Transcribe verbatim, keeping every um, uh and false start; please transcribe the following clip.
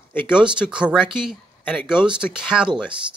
It goes to Koreki and it goes to Catalyst.